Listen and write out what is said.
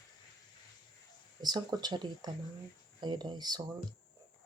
Isang kutsarita ng iodized salt.